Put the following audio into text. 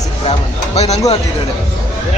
Crab ಅಂತ. By, ನಂಗೂ ಹಾಕಿದ್ದಾಳೆ.